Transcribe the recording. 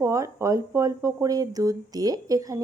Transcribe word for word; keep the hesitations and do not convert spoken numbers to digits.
পর অল্প অল্প করে দুধ দিয়ে এখানে।